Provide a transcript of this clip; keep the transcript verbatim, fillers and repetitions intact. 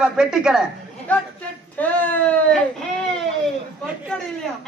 பெட்டி கடை. பற்கடை இல்லையா?